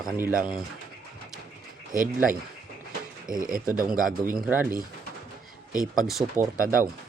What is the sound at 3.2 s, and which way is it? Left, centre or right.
Speech, right.